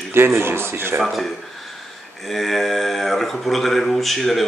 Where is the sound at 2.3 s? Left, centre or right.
Centre.